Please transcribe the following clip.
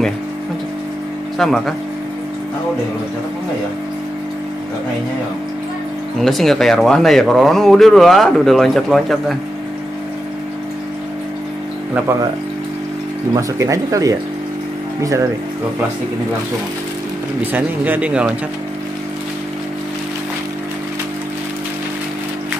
Ya? Sama kah? Aku udah loncat apa enggak ya? Enggak kayaknya ya. Enggak sih, enggak kayak arwana ya. Kalau arwana udah loncat-loncat dah. Kenapa enggak dimasukin aja kali ya? Bisa tadi. Kalau plastik ini langsung. Bisa nih, enggak, dia enggak loncat.